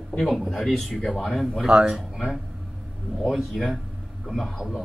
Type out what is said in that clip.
呢個門喺呢處嘅話咧，我哋個床咧可以咧咁樣考慮。